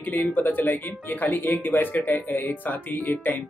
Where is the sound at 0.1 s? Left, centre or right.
Left.